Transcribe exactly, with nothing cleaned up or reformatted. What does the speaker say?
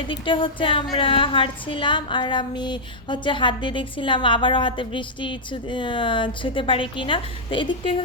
এদিকটা হচ্ছে আমরা হাঁটছিলাম আর আমি হচ্ছে হাত দিয়ে দেখছিলাম আবারও হাতে বৃষ্টি ছুঁতে পারে কিনা। তো এদিকটাই।